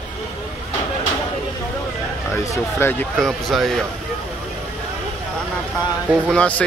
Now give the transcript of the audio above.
Aí, seu Fred Campos aí, ó. O povo não aceita.